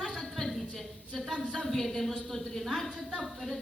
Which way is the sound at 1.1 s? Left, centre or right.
Centre.